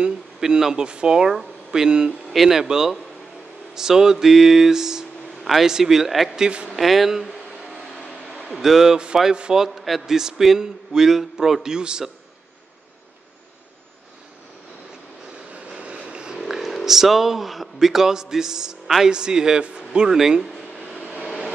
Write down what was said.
Pin number 4, pin enable. So this IC will active and the 5 volt at this pin will produce it. So because this IC have burning,